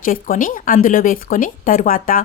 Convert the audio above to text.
చేసుకొని అందులో వేసుకొని తరువాత.